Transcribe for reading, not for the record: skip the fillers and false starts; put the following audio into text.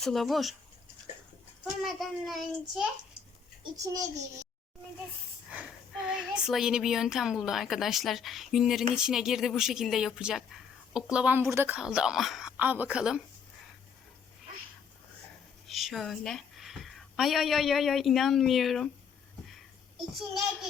Sıla vur. Vurmadan önce içine giriyor. Böyle Sıla yeni bir yöntem buldu arkadaşlar. Yünlerin içine girdi, bu şekilde yapacak. Oklavam burada kaldı ama. Al bakalım. Şöyle. Ay ay ay ay ay, inanmıyorum. İçine.